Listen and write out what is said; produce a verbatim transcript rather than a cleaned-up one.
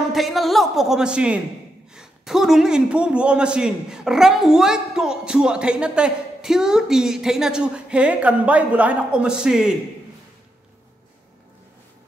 Theina lo po khom sin thunung in phum ru om sin ram huai to chua theina te thil ti theina chu he kan Bible a na om sin.